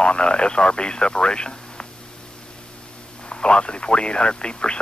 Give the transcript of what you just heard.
On SRB separation. Velocity 4,800 feet per